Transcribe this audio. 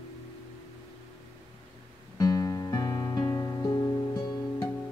(no speech)